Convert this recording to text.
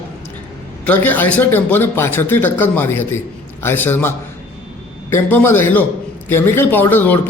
ટ્રકે Eicher ટેમ્પોને પાછળથી ટક્કર મારી હતી. આઈસરમાં ટેમ્પોમાં રહેલો chemical powder road.